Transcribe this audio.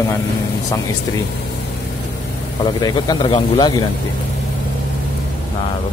Dengan sang istri. Kalau kita ikut kan terganggu lagi nanti. Nah,